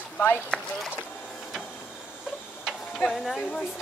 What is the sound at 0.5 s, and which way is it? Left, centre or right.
Speech, centre.